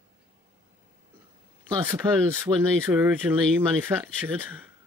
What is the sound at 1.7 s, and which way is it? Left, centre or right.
Speech, centre.